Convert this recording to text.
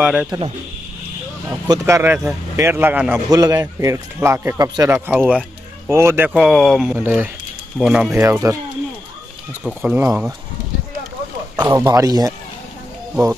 आ रहे थे ना, खुद कर रहे थे, पेड़ लगाना भूल गए, पेड़ ला के कब से रखा हुआ है। वो देखो मेरे बोना भैया उधर, उसको खोलना होगा। और भारी है बहुत।